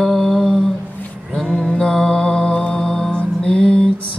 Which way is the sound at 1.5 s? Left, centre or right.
Centre.